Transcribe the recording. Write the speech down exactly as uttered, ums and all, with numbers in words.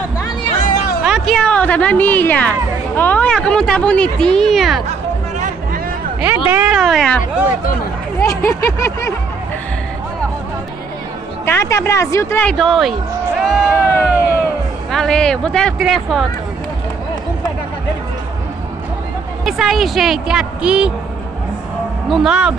Aqui a outra, Mamília. Olha como tá bonitinha. É dela, olha. Cátia Brasil três dois. Valeu, vou tirar foto. É isso aí, gente. Aqui no Nobre.